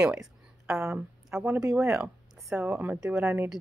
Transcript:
Anyways, I want to be well. So I'm going to do what I need to